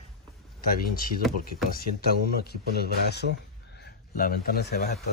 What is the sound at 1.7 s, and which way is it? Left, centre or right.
Speech, left.